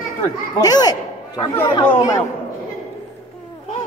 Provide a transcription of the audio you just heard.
Three. Blow. Do it. You gotta blow them out.